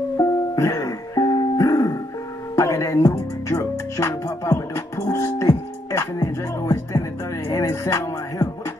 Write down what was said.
Yeah. I got that new drip, shoulda pop out with the pooh stick. F and N Draco extended 30 and it's on my hip.